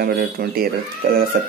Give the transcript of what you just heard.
కనబడేటువంటి red colour.